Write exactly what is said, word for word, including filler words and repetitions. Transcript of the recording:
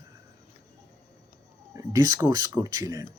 Discourse করছিলেন।